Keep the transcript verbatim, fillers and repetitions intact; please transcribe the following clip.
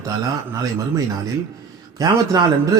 தாலா நாளை மறுமை நாளில் கியாமத் நாள் அன்று.